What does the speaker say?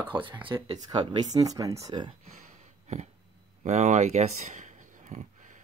Called Spencer. It's called Racing Spencer. Well, I guess.